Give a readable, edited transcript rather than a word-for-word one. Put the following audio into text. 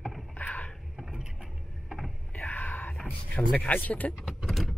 Ja, nou, ik ga hem lekker uitzetten.